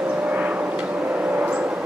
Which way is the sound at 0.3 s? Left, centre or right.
Right.